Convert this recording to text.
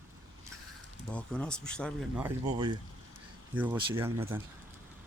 Balkona asmışlar bile Nail Baba'yı yılbaşı gelmeden.